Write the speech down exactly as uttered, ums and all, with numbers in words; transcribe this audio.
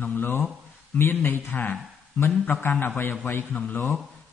ក្នុងលោក មានន័យថាមិនប្រកាន់អ្វីៗក្នុងលោក។